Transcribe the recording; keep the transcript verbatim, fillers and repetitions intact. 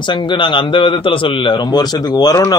சாம்சங்க்கு நாங்க அந்த விதத்துல சொல்லல, ரொம்ப வருஷத்துக்கு வரும்னு.